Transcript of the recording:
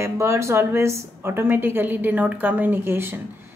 Birds always automatically denote communication.